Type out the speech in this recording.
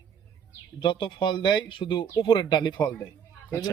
যত ফল দেয় শুধু উপরের ডালি ফল দেয়।